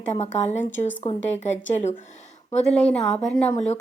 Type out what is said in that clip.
తమ కాళ్ళను చూసుకుంటే గజ్జెలు మొదలైన ఆభరణములు.